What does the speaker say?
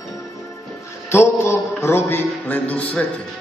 Toto robí len Duch Svätý.